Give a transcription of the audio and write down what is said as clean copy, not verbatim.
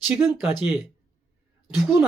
지금까지 누구나.